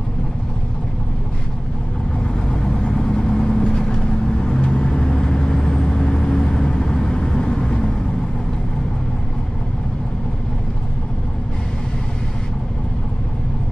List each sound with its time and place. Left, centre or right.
2.4 s vehicle: centre